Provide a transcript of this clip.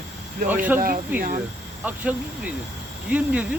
Florya'da Akşam gitmeyeceğim. Akşam gitmeyeceğim. Gideyim dedim.